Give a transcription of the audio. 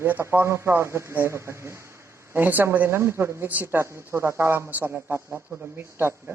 आता कॉर्नफ्लॉवर घातलं आहे बघा हे. ह्याच्यामध्ये ना मी थोडी मिरची टाकली, थोडा काळा मसाला टाकला, थोडं मीठ टाकलं.